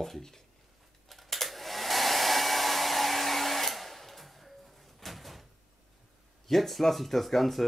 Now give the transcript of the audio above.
Liegt. Jetzt lasse ich das Ganze